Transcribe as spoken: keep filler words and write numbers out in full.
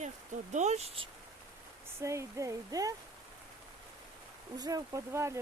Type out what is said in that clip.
То дощ, все йде, йде. Уже в підвалі.